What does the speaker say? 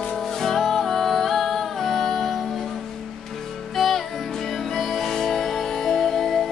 Oh, Benjamin.